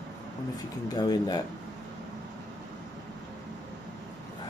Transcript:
I wonder if you can go in there.